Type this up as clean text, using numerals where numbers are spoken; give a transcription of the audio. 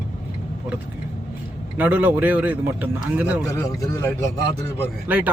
போகிறதுக்கு. நடுவில் ஒரே ஒரு இது மட்டும்தான். அங்கேருந்து தெரியுது, லைட் தான் தெரியுது பாருங்க. லைட்.